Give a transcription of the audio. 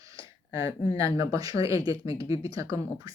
Ünlenme, başarı elde etme gibi bir takım.